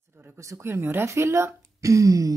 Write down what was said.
Allora, questo qui è il mio refill.